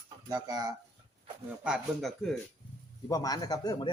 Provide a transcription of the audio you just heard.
แล้วก็พลาดเบิ่งก็คือสิบ่หมานนะครับเด้อมื้อ